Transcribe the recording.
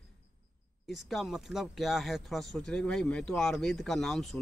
इसका मतलब क्या है, थोड़ा सोच रहे कि भाई मैं तो आयुर्वेद का नाम सुना।